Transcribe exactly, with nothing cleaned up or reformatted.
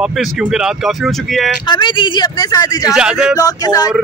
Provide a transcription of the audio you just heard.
वापस, क्योंकि रात काफ़ी हो चुकी है। हमें दीजिए अपने साथ इजाजत इजाजत ब्लॉग के साथ। और।